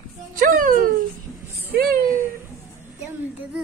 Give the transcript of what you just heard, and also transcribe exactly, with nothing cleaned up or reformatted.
Tschüss.